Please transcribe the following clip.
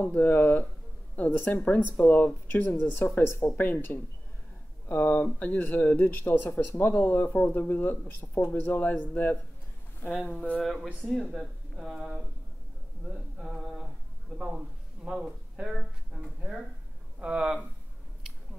The same principle of choosing the surface for painting. I use a digital surface model for visualize that, and we see that the mammoth hair and hair.